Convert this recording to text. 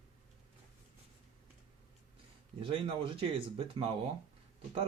Jeżeli nałożycie jej zbyt mało, to ta